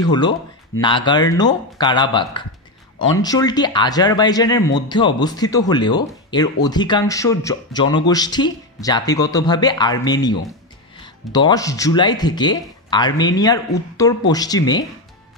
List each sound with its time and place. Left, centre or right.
0.0 s speech: centre